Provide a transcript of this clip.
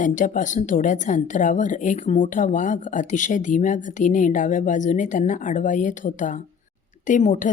त्यांच्यापासून थोड्याच अंतरावर एक मोठा वाघ अतिशय धीम्या गतीने डाव्या बाजूने त्यांना आडवा येत होता. ते मोठं.